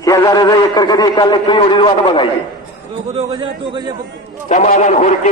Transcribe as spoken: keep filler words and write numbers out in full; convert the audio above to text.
शेजाऱ्याचा एकर कधी एकाला तू एवढीच वाट बघायची. दोघं दोघं दोघं. समाधान होरके.